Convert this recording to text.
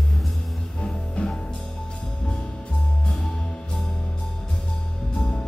(no speech)